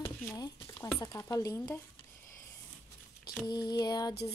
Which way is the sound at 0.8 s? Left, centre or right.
Left.